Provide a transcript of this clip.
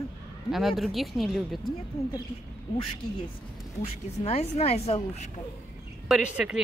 Она других не любит? Нет, она других. Ушки есть. Ушки, знай, знай, Золушка. Борешься, Клим.